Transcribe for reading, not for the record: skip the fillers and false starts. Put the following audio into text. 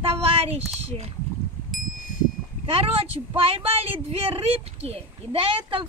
Товарищи. Короче, поймали две рыбки, и на этом.